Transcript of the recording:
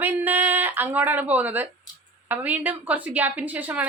അപ്പൊ ഇന്ന് അങ്ങോട്ടാണ് പോകുന്നത്. അപ്പൊ വീണ്ടും കുറച്ച് ഗ്യാപ്പിന് ശേഷമാണ്.